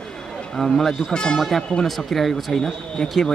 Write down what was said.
मलाई दुःख छ, म त्यहाँ पुग्न सकिरहेको छैन। त्यहाँ के भयो?